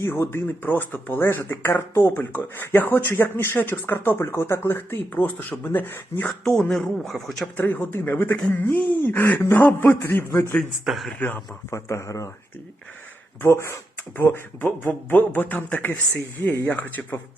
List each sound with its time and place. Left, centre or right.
0.0 s speech: left
5.2 s speech: left
6.2 s speech: centre
7.5 s a man's voice: left
10.8 s speech: centre
11.7 s speech: left
13.5 s speech: left
14.2 s speech: left